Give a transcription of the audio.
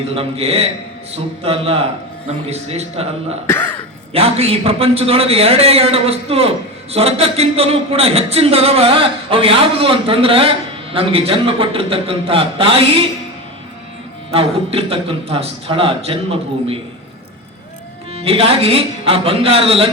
ಇದು ನಮ್ಗೆ ಸೂಕ್ತ ಅಲ್ಲ, ನಮ್ಗೆ ಶ್ರೇಷ್ಠ ಅಲ್ಲ. ಯಾಕೆ ಈ ಪ್ರಪಂಚದೊಳಗೆ ಎರಡೇ ಎರಡು ವಸ್ತು ಸ್ವರ್ಗಕ್ಕಿಂತಲೂ ಕೂಡ ಹೆಚ್ಚಿಂದದವ. ಅವು ಯಾವುದು ಅಂತಂದ್ರ ನಮಗೆ ಜನ್ಮ ಕೊಟ್ಟಿರ್ತಕ್ಕಂಥ ತಾಯಿ, ನಾವು ಹುಟ್ಟಿರ್ತಕ್ಕಂಥ ಸ್ಥಳ ಜನ್ಮಭೂಮಿ. ಹೀಗಾಗಿ ಆ ಬಂಗಾರದ.